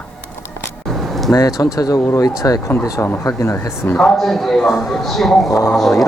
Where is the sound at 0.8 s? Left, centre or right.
Centre.